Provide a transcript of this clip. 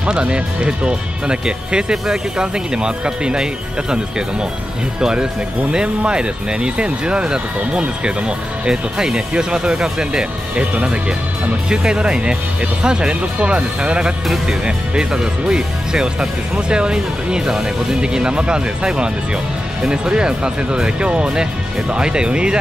まだね、なんだっけ、平成プロ野球観戦記でも扱っていないやつなんですけれども、あれですね、5年前ですね、2017年だったと思うんですけれども、対ね、広島東洋カープ戦で、なんだっけ、9回の裏にね、3者連続ホームランでサヨナラ勝ちするっていうね、ベイスターズがすごい試合をしたっていう、その試合を見に行ったのはね、個人的に生観戦最後なんですよ。でね、それ以来の観戦とで、今日ね、会いたい読売ジャ